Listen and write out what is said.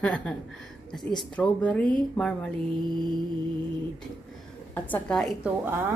Das ist strawberry marmalade. At saka ito ang